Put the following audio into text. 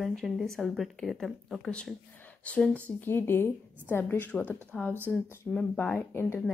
Prevention day celebrate किया जाता है। ओके स्टूडेंट्स, ये डे स्टैब्लिश हुआ था 2003 में बाय।